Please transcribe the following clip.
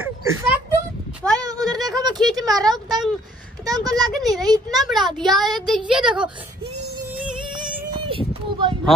भाई उधर देखो, मैं खींच मार रहा हूँ, पतंग को लग नहीं रही, इतना बढ़ा दिया। ये देखो।